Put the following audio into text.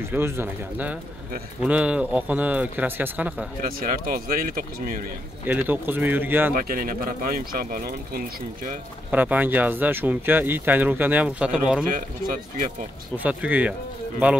O'zidan ekanda. Buni oqini краска si qanaqa? Краска lar toza, 59 ming yurgan. 59 ming yurgan. Поколение propan, yumshoq balon, to'nni шумка. Propan gazda, шумка и тонировка ni ham ruxsati bormi? Ruxsati tugab qolibdi. Ruxsat tugagan. Balon.